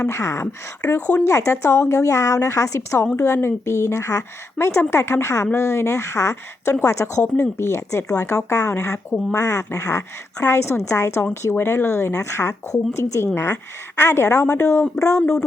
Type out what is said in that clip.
ำถาม หรือคุณอยากจะจองยาวๆนะคะ 12 เดือน 1 ปีนะคะ ไม่จำกัดคำถามเลยนะคะ จนกว่าจะครบ 1 ปีอ่ะ799 นะคะ คุ้มมากนะคะ ใครสนใจจองคิวไว้ได้เลยนะคะ คุ้มจริงๆนะอ่ะเดี๋ยวเรามาดูเริ่มดู